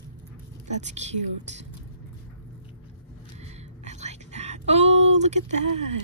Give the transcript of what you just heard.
That's cute. I like that. Oh, look at that.